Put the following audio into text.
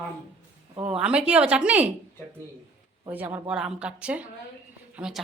ও, আমের কি হবে? চাটনি? চাটনি। ওই যে আমার বড় আম কাটছে, আমের।